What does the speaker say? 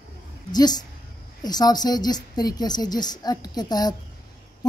जिस हिसाब से, जिस तरीके से, जिस एक्ट के तहत।